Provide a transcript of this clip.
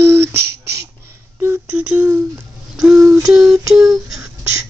Do, do, do, do, do, do.